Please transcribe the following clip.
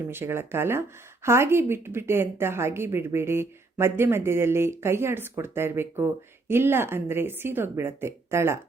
ನಿಮಿಷಗಳ ಕಾಲ ಹಾಗೆ ಬಿಟ್ಬಿಟ್ಟೆ ಅಂತ ಹಾಗೆ ಬಿಡಬೇಡಿ, ಮಧ್ಯೆ ಮಧ್ಯದಲ್ಲಿ ಕೈ ಆಡಿಸ್ಕೊಡ್ತಾ ಇರಬೇಕು. ಇಲ್ಲ ಅಂದರೆ ಸೀದೋಗ್ಬಿಡತ್ತೆ ತಳ.